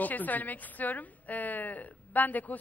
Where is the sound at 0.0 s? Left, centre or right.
Left.